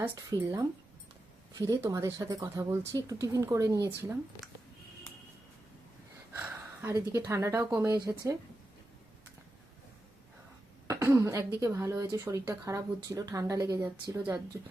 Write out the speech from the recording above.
Just ফিরলাম, ফিরে তোমাদের সাথে কথা বলছি। একটু টিফিন করে নিয়েছিলাম। আর এদিকে ঠান্ডাটাও কমে এসেছে। একদিকে ভালো হয়েছে, শরীরটা খারাপ হচ্ছিল, ঠান্ডা লেগে যাচ্ছিল, যার।